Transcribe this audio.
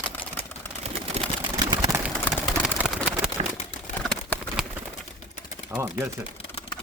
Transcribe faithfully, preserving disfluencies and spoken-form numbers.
Tamam, gelsin.